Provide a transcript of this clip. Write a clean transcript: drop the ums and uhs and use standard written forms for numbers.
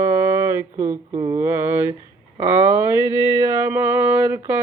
আয় খুকু আয়, আয় রে আমার।